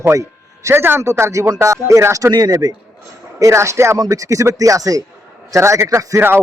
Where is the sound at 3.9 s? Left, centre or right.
Right.